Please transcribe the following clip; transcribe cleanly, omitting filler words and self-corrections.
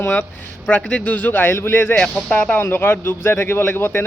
সময়ত প্ৰাকৃতিক দুৰ্যোগ আহিল বুলিয়ে যে এসপ্তাহ এটা অন্ধকাৰত ডুব যাই থাকিব লাগিব, তেনে।